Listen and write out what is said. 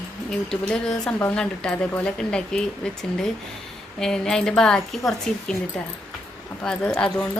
യൂട്യൂബിലൊരു സംഭവം കണ്ടിട്ട് അതേപോലെയൊക്കെ ഉണ്ടാക്കി വെച്ചിട്ടുണ്ട്. ഇനി അതിന്റെ ബാക്കി കുറച്ച് ഇരിക്കുന്നുണ്ട് കേട്ടോ. അപ്പോൾ അതുകൊണ്ട്.